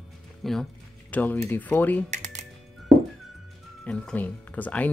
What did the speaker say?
You know, WD-40 and clean, because I